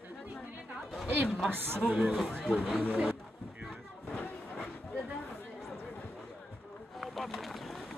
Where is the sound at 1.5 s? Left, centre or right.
Right.